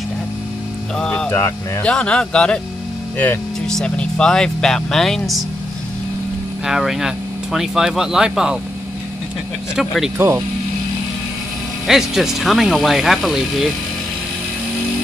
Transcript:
A bit dark now. Yeah, no, got it. Yeah. 275, about mains. Powering a 25 watt light bulb. Still pretty cool. It's just humming away happily here.